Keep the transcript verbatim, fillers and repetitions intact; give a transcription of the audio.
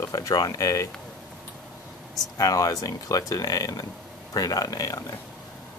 If I draw an A, it's analyzing, collected an A, and then printed out an A on there.